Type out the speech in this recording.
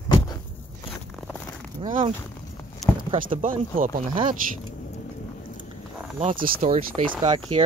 Around, press the button, pull up on the hatch. Lots of storage space back here.